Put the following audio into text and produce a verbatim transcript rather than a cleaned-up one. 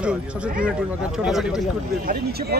Team, सबसे junior team, अगर छोटा सा little cute baby.